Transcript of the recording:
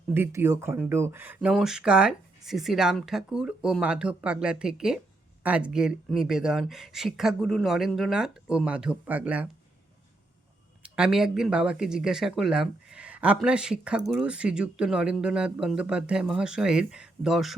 দ্বিতীয় খণ্ড। নমস্কার, শ্রী শ্রী রাম ঠাকুর ও মাধব পাগলা থেকে আজকের নিবেদন, শিক্ষাগুরু নরেন্দ্রনাথ ও মাধব পাগলা। আমি একদিন বাবাকে জিজ্ঞাসা করলাম, আপনার শিক্ষাগুরু শ্রীযুক্ত নরেন্দ্রনাথ বন্দ্যোপাধ্যায় মহাশয়ের দর্শন।